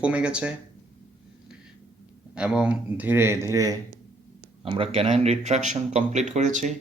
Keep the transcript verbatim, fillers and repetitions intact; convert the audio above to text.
কমে গেছে এবং ধীরে ধীরে আমরা canine retraction complete করেছি।